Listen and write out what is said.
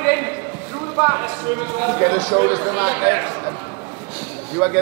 Through the back. Get the shoulders to the mat now. You are getting.